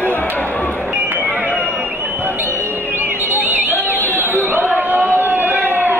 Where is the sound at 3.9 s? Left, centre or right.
Left.